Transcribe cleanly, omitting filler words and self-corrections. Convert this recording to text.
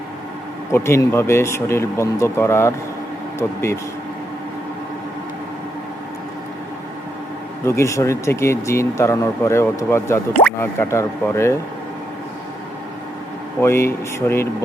কঠিনভাবে শরীর বন্ধ করার তদবির। রোগীর শরীর থেকে জিন তাড়ানোর পরে অথবা জাদুটোনা কাটার পরে ওই শরীর।